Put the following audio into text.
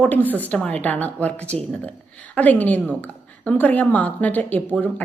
Supporting സിസ്റ്റമായിട്ടാണ് work ചെയ്യുന്നത്. അതെങ്ങനെയെന്ന് നോക്കാം. നമുക്കറിയാം, മാഗ്നറ്റ് എപ്പോഴും